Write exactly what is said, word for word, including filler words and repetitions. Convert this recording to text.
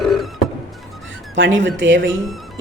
பணிவு தேவை.